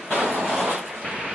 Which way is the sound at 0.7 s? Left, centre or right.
Centre.